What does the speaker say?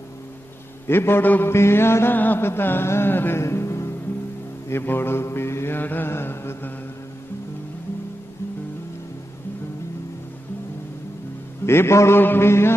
এ বড় বেয়াড়া আবদার, এ বড় বেয়াড়া আবদার, এ বড় বেয়াড়া।